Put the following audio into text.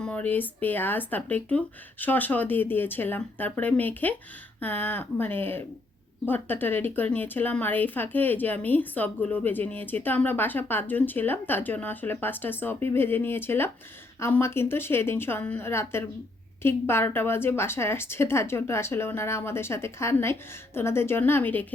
মরিচ, পেঁয়াজ, তারপরে একটু শসাও দিয়ে দিয়েছিলাম। তারপরে মেখে মানে ভর্তাটা রেডি করে নিয়েছিলাম। আর এই ফাঁকে এই যে আমি সবগুলো ভেজে নিয়েছি। তো আমরা বাসা 5 জন ছিলাম, তার জন্য আসলে 5টা সবই ভেজে নিয়েছিলাম। আম্মা কিন্তু সেদিন রাতের ঠিক 12টা বাজে বাসায় আসছে, তার জন্য আসলে ওনারা আমাদের সাথে খান নাই, তো ওনাদের জন্য আমি রেখে।